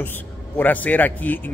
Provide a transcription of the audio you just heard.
Por hacer aquí en